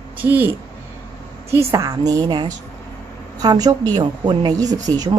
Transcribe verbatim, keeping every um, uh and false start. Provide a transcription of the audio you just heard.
ที่ ที่สามนี้นะ ความโชคดีของคุณใน ยี่สิบสี่ ชั่วโมง